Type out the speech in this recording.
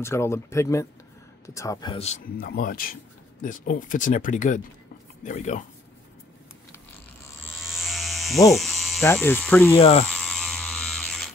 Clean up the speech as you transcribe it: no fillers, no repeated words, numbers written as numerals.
It's got all the pigment. The top has not much. This, oh, fits in there pretty good. There we go. Whoa, that is pretty.